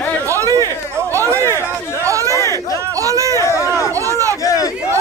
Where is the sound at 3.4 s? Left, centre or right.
Left.